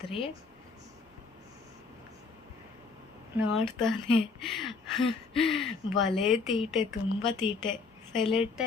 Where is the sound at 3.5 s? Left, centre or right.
Centre.